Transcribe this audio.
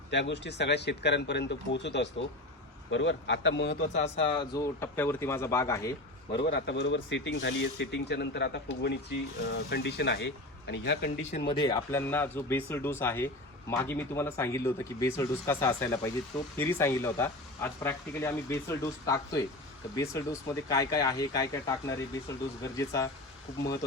त्या गोष्टी सगळ्या शेतकऱ्यांपर्यंत पोहोचत असतो, बरोबर. आता महत्त्वाचा असा जो टप्प्यावरती माझा बाग आहे, बरोबर. आता बरोबर सेटिंग झाली आहे. सेटिंगच्या नंतर आता फुगवणीची कंडिशन आहे आणि ह्या कंडिशनमध्ये आपल्याला जो बेसल डोस आहे, मागे मी तुम्हाला सांगितलं होतं की बेसल डोस कसा असायला पाहिजे, तो थेरी सांगितला होता. आज प्रॅक्टिकली आम्ही बेसल डोस टाकतोय. तर बेसल डोसमध्ये काय काय आहे, काय काय टाकणार आहे, बेसल डोस गरजेचा खूप महत्त्वाचा.